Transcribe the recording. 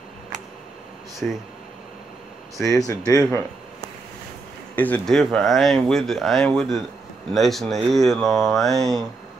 See, it's a different. I ain't with the Nation of Islam. I ain't.